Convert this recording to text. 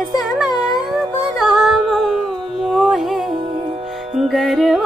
मैं बदामो मोहे। गरवा।